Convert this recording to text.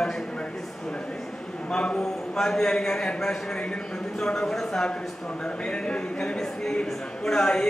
అనేటువంటి స్కూల్ అండి. మాకు ఉపాధ్యాయులు కానీ హెడ్ మాస్టర్ గారు వెళ్ళిన ప్రతి చోట కూడా సహకరిస్తూ ఉంటారు. మెయిన్ ఈ కలిమిశ్రీ కూడా ఏ